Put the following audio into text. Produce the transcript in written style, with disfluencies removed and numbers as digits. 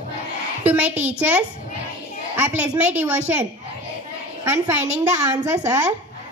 To my teachers, I pledge my devotion and finding the answers are.